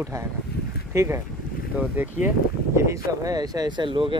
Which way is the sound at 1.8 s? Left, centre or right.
Right.